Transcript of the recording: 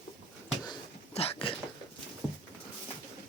Так.